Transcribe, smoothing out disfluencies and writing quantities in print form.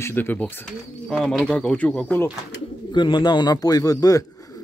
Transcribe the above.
Și de pe box. Am aruncat cauciucul acolo. Când mă dau înapoi, văd, bă,